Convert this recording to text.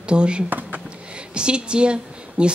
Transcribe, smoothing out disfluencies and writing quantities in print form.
Тоже. Все те, не.